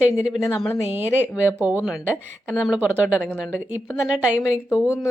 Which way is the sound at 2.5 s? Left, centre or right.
Centre.